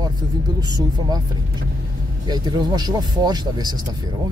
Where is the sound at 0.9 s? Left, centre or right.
Centre.